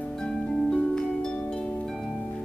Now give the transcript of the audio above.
(no speech)